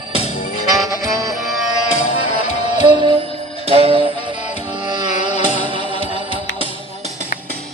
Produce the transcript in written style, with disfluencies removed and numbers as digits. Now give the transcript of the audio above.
(no speech)